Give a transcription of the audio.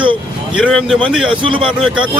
28 మంది అసూలు బారడమే కాకుండా.